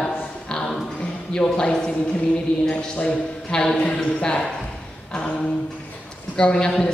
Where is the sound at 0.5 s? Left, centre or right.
Centre.